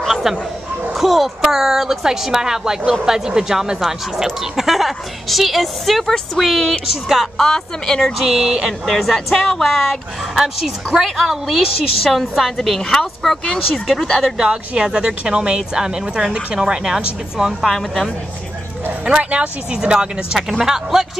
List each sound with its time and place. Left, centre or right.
0.1 s bow-wow: centre
0.9 s a woman's voice: centre
8.2 s a woman's voice: centre
14.2 s speech: centre
17.7 s a woman's voice: centre
19.0 s speech: right